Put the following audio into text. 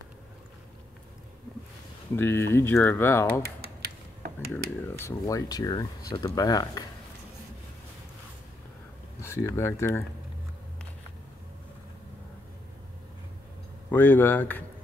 The EGR valve, I'll give you some light here, it's at the back. You see it back there? Way back.